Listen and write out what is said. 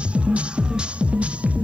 (no speech)